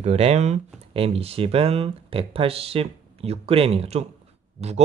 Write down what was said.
M20은 186g이에요. 좀 무거워.